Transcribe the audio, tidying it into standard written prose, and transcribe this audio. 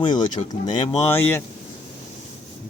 Помилочок немає.